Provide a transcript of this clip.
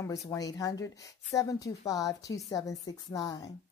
Number is 1-800-725-2769.